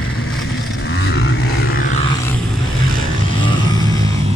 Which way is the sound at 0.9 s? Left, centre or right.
Left.